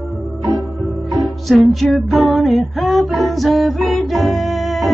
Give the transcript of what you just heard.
Since you're gone, it happens every day.